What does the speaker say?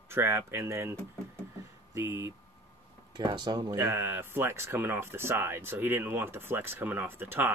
Trap and then the gas only flex coming off the side. So he didn't want the flex coming off the top.